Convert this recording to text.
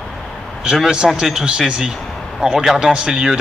Je me sentais tout saisi en regardant ces lieux.